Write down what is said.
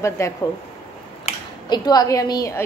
এবার দেখো, একটু আগে আমি।